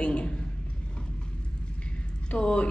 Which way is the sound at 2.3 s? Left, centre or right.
Left.